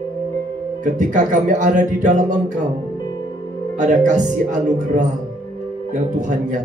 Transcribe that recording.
Ketika kami ada di dalam Engkau, ada kasih anugerah yang Tuhan nyatakan.